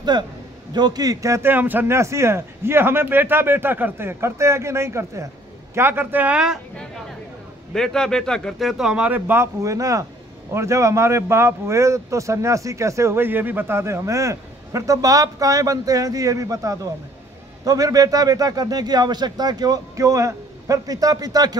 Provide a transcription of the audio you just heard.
जो कि कहते हैं हम सन्यासी हैं, ये हमें बेटा बेटा करते हैं, करते हैं कि नहीं करते हैं? क्या करते हैं? बेटा बेटा करते हैं। तो हमारे बाप हुए ना, और जब हमारे बाप हुए तो सन्यासी कैसे हुए ये भी बता दे हमें। फिर तो बाप कहाँ बनते हैं जी, ये भी बता दो हमें। तो फिर बेटा बेटा करने की आवश्यकता क्यों है? फिर पिता पिता क्यों?